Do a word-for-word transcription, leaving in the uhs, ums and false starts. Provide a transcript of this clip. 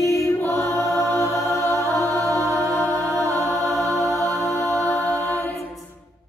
White.